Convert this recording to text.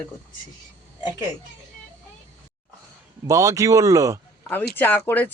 করছি একে একে। বাবা কি বললো? আমি চা করেছি।